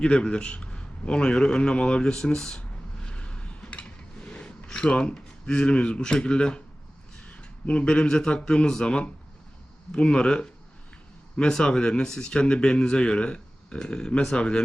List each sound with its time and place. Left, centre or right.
0.0 s a man's voice: centre
2.6 s a sound: left
7.3 s a man's voice: left